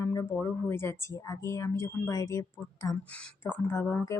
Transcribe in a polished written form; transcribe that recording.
আমরা বড় হয়ে যাচ্ছি। আগে আমি যখন বাইরে পড়তাম তখন বাবা আমাকে।